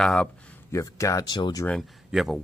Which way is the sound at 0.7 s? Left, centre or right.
Left.